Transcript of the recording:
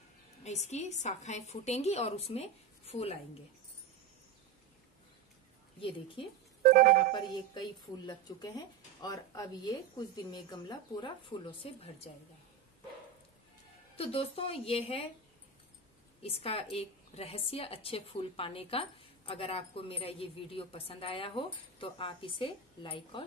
इसकी शाखाएं फूटेंगी और उसमें फूल आएंगे। ये देखिए, यहाँ पर ये कई फूल लग चुके हैं और अब ये कुछ दिन में गमला पूरा फूलों से भर जाएगा। तो दोस्तों, ये है इसका एक रहस्य अच्छे फूल पाने का। अगर आपको मेरा ये वीडियो पसंद आया हो तो आप इसे लाइक और